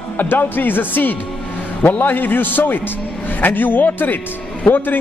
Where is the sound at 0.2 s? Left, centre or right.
Left.